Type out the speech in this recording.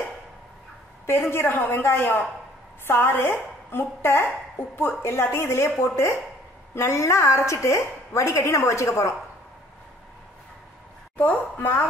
பெருஞ்சீரகம், வெங்காயம், சாறு, முட்டை, உப்பு எல்லாத்தையும் இதிலே போட்டு நல்லா அரைச்சிட்டு வடிகட்டி நம்ம வச்சுக்க போகிறோம். இப்போது மாவு.